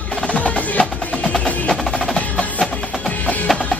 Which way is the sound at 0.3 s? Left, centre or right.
Left.